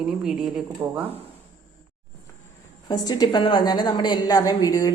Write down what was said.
ഇനി വീഡിയോയിലേക്ക് പോകാം. ഫസ്റ്റ് ടിപ്പെന്ന് പറഞ്ഞാൽ നമ്മുടെ എല്ലാവരുടെയും വീടുകളിൽ